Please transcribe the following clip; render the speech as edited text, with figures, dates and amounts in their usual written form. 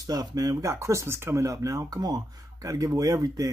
Stuff, man. We got Christmas coming up now. Come on. Got to give away everything.